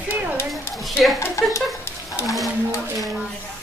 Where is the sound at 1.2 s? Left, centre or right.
Left.